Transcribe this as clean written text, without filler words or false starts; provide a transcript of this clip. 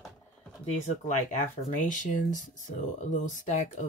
These look like affirmations. So a little stack of